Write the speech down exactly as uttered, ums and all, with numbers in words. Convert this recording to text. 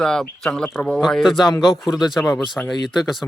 चांगला प्रभाव आहे. फक्त जामगाव खुर्दच्या बाबत सांगा, इथं कसं?